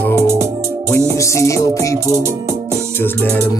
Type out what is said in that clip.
When you see your people, just let them.